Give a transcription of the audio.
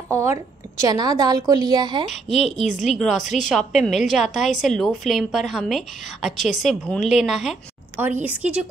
और चना दाल को लिया है। ये easily grocery shop पे मिल जाता है। इसे लो फ्लेम पर हमें अच्छे से भून लेना है और इसकी जो